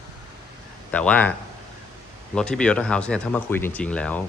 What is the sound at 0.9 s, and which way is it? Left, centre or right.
Speech, centre.